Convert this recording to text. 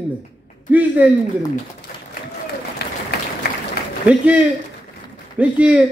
%50 indirimli. Peki.